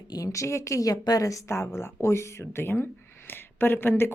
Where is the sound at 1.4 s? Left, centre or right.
Left.